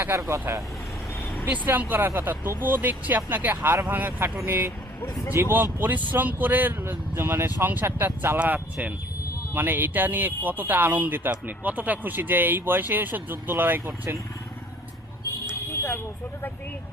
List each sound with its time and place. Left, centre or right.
0.2 s speech: right
1.5 s speech: right
15.7 s a sound: left